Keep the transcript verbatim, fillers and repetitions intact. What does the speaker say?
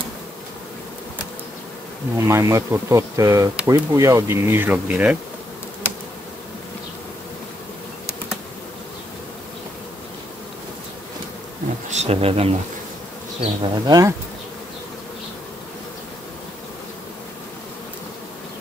Nu mai mătur tot cuibul, iau din mijloc direct. Să vedem dacă se vede.